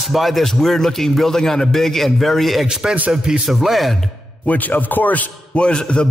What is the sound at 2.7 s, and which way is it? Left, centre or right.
Speech, centre.